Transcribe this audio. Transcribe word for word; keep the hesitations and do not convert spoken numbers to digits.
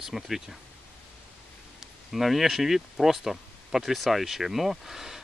Смотрите. На внешний вид просто потрясающие. Но